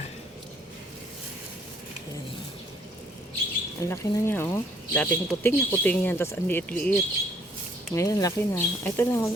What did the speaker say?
Ayan. Ang laki na niya, oh. Dating kuting na kuting yan, tapos ang liit-liit. Ngayon, laki na. Ito lang.